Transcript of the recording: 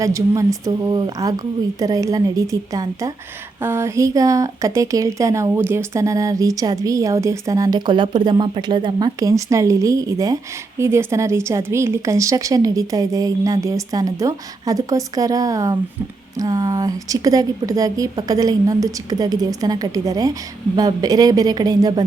ಜುಮ್ ಅನ್ನಿಸ್ತು, ಹಾಗೂ ಈ ಥರ ಎಲ್ಲ ನಡೀತಿತ್ತಾ ಅಂತ. ಈಗ ಕತೆ ಕೇಳ್ತಾ ನಾವು ದೇವಸ್ಥಾನನ ರೀಚ್ ಆದ್ವಿ. ಯಾವ ದೇವಸ್ಥಾನ ಅಂದರೆ ಕೊಲ್ಲಾಪುರದಮ್ಮ ಪಟ್ಲದಮ್ಮ ಕೆಂಚನಹಳ್ಳಿಲಿ ಇದೆ. ಈ ದೇವಸ್ಥಾನ ರೀಚ್ ಆದ್ವಿ. ಇಲ್ಲಿ ಕನ್ಸ್ಟ್ರಕ್ಷನ್ ನಡೀತಾ ಇದೆ ಇನ್ನು ದೇವಸ್ಥಾನದ್ದು. ಅದಕ್ಕೋಸ್ಕರ ಚಿಕ್ಕದಾಗಿ ಪುಟ್ಟದಾಗಿ ಪಕ್ಕದಲ್ಲೇ ಇನ್ನೊಂದು ಚಿಕ್ಕದಾಗಿ ದೇವಸ್ಥಾನ ಕಟ್ಟಿದ್ದಾರೆ. ಬೇರೆ ಬೇರೆ ಕಡೆಯಿಂದ.